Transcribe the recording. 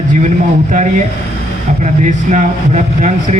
જીવનમાં ઉતારીએ. આપણા દેશના વડાપ્રધાન શ્રી.